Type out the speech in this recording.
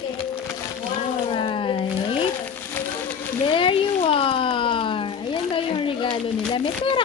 Alright. There you are. Ayan daw yung regalo nila. May pera.